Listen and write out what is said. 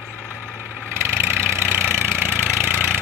(no speech)